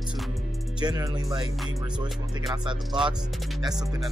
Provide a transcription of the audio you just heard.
To generally like being resourceful and thinking outside the box. That's something that